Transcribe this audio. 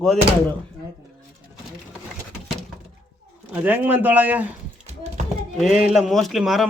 ಗೋಧಿ ನಾಗರು. ಅದು ಹೆಂಗೆ ಬಂತೊಳಗೆ? ಏ ಇಲ್ಲ, ಮೋಸ್ಟ್ಲಿ ಮಾರ.